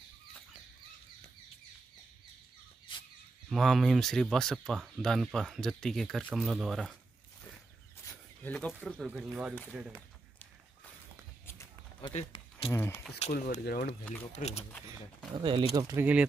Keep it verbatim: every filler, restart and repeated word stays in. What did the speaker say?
महामहिम श्री बासप्पा दानपा जत्ती के कर कमलों द्वारा। हेलीकॉप्टर तो घनी बार उतरे है। स्कूल पर ग्राउंड में हेलीकॉप्टर। हेलीकॉप्टर के लिए।